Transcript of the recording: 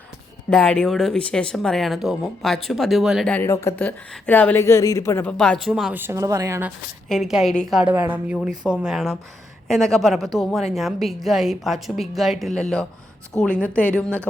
ഡാഡിയോട് വിശേഷം പറയാണ് തോമു. പാച്ചു പതിവ് പോലെ ഡാഡിയുടെ ഒക്കത്ത് രാവിലെ കയറി ഇരിപ്പുണ്ട്. അപ്പം പാച്ചുവും ആവശ്യങ്ങൾ പറയാണ്, എനിക്ക് ID card വേണം, യൂണിഫോം വേണം എന്നൊക്കെ പറഞ്ഞപ്പോൾ തോമു പറയും, ഞാൻ ബിഗായി, പാച്ചു ബിഗായിട്ടില്ലല്ലോ, സ്കൂളിൽ നിന്ന് തരും എന്നൊക്കെ.